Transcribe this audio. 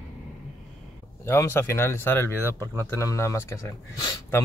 Ya vamos a finalizar el video porque no tenemos nada más que hacer.